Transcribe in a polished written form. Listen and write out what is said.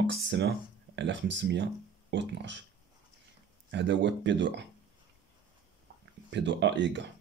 مقسمة على 512. هذا هو P de A. P de A égale.